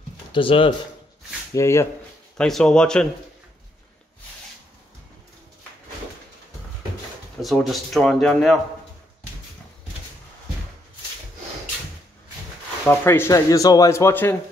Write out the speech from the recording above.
Deserve. Yeah. Thanks for watching. It's all just drying down now. I appreciate you as always watching.